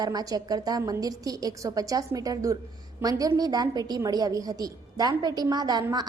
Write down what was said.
વિસ્તારમાં ચેક કરતા મંદિરથી 150 મીટર દૂર મંદિરની દાનપેટી મળી આવી હતી. દાનપેટીમાં દાનમાં